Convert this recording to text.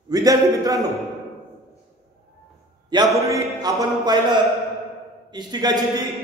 विद्यार्थी मित्रांनो, यापूर्वी आपण पाहिलं इष्टिकाचिती.